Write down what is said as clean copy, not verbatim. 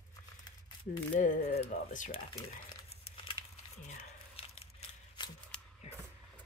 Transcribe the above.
Love all this wrapping. Yeah. Here.